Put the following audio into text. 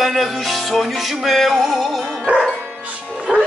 Dos sonhos meus.